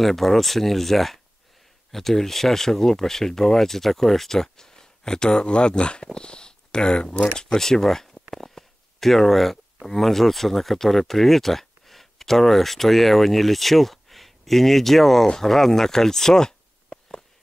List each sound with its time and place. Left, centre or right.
0.0 s speech: centre